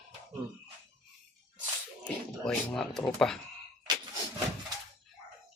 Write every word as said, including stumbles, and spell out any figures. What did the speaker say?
Hmm. Buhay mga tropa.